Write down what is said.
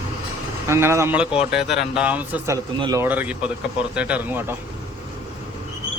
അങ്ങനെ നമ്മൾ കോട്ടയത്തെ രണ്ടാമത്തെ സ്ഥലത്തുനിന്ന് ലോഡിറക്കി പതുക്കെ പുറത്തേട്ട് ഇറങ്ങും കേട്ടോ.